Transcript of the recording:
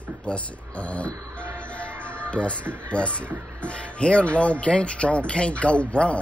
Bust it, bust it, bust it. Hair long, game strong, can't go wrong.